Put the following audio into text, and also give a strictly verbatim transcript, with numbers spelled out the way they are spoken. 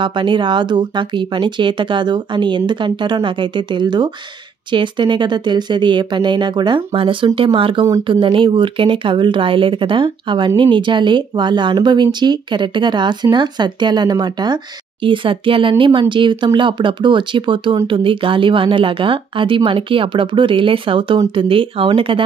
ఆ పని రాదు, నాకు ఈ పని చేత కాదు అని ఎందుకంటారో నాకైతే తెలియదు. చేస్తేనే కదా తెలిసేది ఏ పనైనా కూడా. మనసుంటే మార్గం ఉంటుందని ఊరికేనే కవులు రాయలేదు కదా, అవన్నీ నిజాలే. వాళ్ళు అనుభవించి కరెక్ట్గా రాసిన సత్యాలన్నమాట. ఈ సత్యాలన్నీ మన జీవితంలో అప్పుడప్పుడు వచ్చిపోతూ ఉంటుంది గాలివానలాగా. అది మనకి అప్పుడప్పుడు రియలైజ్ అవుతూ ఉంటుంది, అవును కదా.